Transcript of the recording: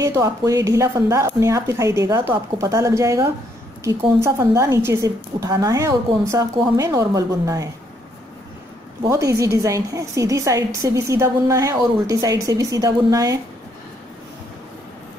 तो आपको ये ढीला फंदा अपने आप दिखाई देगा, तो आपको पता लग जाएगा कि कौन सा फंदा नीचे से उठाना है और कौन सा को हमें नॉर्मल बुनना है। बहुत इजी डिज़ाइन है, सीधी साइड से भी सीधा बुनना है और उल्टी साइड से भी सीधा बुनना है।